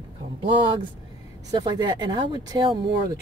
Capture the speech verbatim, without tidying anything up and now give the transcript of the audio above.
Call them blogs, stuff like that. And I would tell more of the